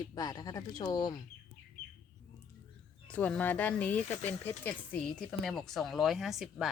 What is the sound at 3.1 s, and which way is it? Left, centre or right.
A woman's voice, centre.